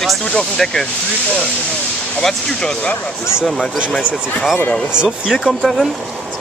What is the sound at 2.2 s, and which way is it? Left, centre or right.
Speech, centre.